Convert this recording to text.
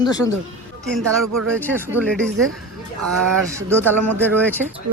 সুন্দর সুন্দর তিন তলার উপর রয়েছে শুধু লেডিসদের, আর দোতলার মধ্যে রয়েছে।